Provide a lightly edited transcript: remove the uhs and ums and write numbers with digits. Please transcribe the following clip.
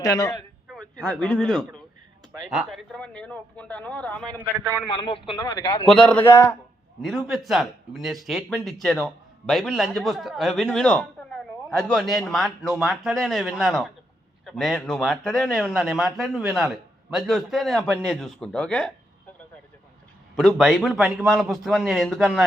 అంటాను. విను విను. బైబిల్ దరిద్రం అని నేను ఒప్పుకుంటాను, రామాయణం దరిద్రం అని మనం ఒప్పుకుందాం, అది కాదు. కుదరదుగా, నిరూపించాలి. ఇప్పుడు నేను స్టేట్మెంట్ ఇచ్చాను, బైబిల్ లంచ పుస్తకం. విను విను, అదిగో నువ్వు మాట్లాడే నేను విన్నాను, నువ్వు మాట్లాడే నేను విన్నాను, నేను మాట్లాడి నువ్వు వినాలి. మధ్యలో వస్తే నేను ఆ పని నేను చూసుకుంటా. ఓకే. ఇప్పుడు బైబిల్ పనికిమాలిన పుస్తకం అని నేను ఎందుకన్నా?